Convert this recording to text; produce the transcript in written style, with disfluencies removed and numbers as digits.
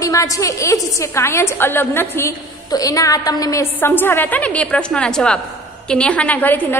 માં છે એ જ છે, કાંઈ જ અલગ નથી. તો એના આ તમને મેં સમજાવ્યા હતા ને બે પ્રશ્નોના જવાબ, કે નેહાના ઘરેથી.